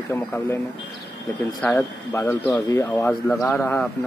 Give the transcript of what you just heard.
के मुकाबले में, लेकिन शायद बादल तो अभी आवाज़ लगा रहा अपना।